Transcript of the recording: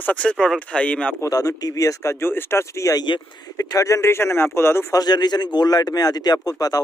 Success product था ये, मैं आपको बता दूं TVS का जो स्टार सिटी आई है ये थर्ड जनरेशन है। मैं आपको बता दूं first generation gold light में आती थी, आपको पता।